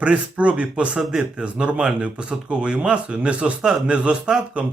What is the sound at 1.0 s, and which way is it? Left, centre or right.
Speech, centre.